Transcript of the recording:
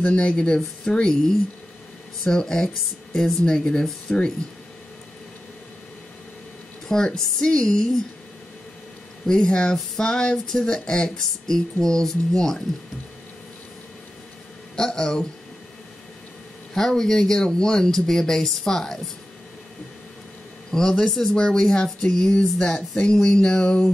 The negative 3, so x is negative 3. Part C, we have 5 to the x equals 1. Uh-oh. How are we going to get a 1 to be a base 5? Well, this is where we have to use that thing we know.